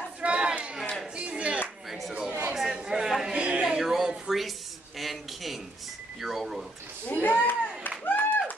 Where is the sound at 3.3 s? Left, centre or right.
Right.